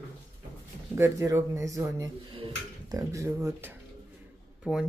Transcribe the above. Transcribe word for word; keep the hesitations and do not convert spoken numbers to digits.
В гардеробной зоне также вот пончик.